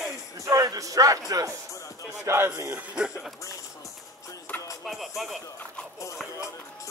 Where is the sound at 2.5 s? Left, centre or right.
Right.